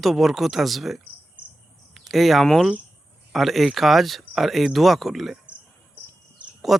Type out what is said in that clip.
বরকত আসবে এই আমল আর এই কাজ আর এই দোয়া করলে।